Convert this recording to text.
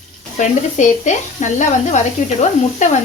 இப்போ ரெண்டுத்தையும் சேர்த்து நல்லா வந்து வதக்கி விட்டுடுவோம். முட்டை.